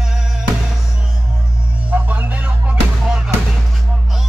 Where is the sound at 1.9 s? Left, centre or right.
Right.